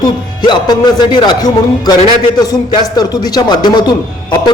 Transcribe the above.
ही अपंगांसाठी राखीव म्हणून करण्यात येत असून त्याच तरतुदीच्या माध्यमातून अपंग.